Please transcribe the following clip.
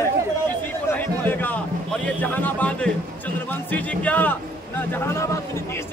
किसी को नहीं भूलेगा। और ये जहानाबाद चंद्रवंशी जी क्या ना, जहानाबाद नीतीश।